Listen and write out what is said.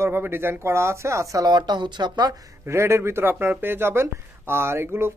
সুন্দরভাবে ডিজাইন করা আছে। আর সালোয়ারটা হচ্ছে আপনার রেডের ভিতরে আপনারা পেয়ে যাবেন। আর এগুলো